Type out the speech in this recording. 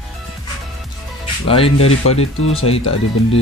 Lain daripada tu, saya tak ada benda.